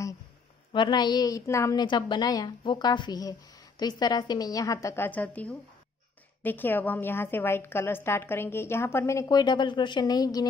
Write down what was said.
है, वरना ये इतना हमने जब बनाया वो काफ़ी है। तो इस तरह से मैं यहाँ तक आ जाती हूँ। देखिए अब हम यहाँ से white colour start करेंगे। यहाँ पर मैंने कोई डबल क्रोशिया नहीं गिने।